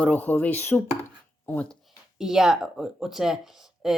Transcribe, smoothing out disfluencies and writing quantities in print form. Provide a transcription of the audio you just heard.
Гороховий суп. От. І я оце.